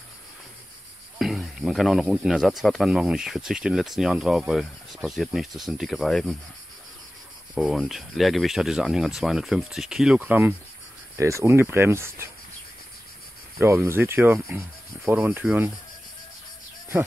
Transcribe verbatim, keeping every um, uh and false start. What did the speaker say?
Man kann auch noch unten ein Ersatzrad dran machen. Ich verzichte in den letzten Jahren drauf, weil es passiert nichts. Es sind dicke Reifen. Und Leergewicht hat dieser Anhänger zweihundertfünfzig Kilogramm. Der ist ungebremst. Ja, wie man sieht hier, die vorderen Türen.